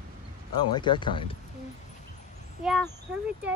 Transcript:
I don't like that kind. Yeah, perfect day.